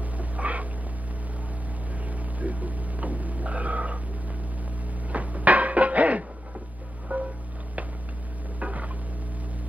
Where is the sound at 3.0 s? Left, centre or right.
Right.